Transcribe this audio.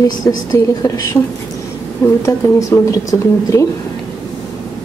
Здесь застыли хорошо. И вот так они смотрятся внутри.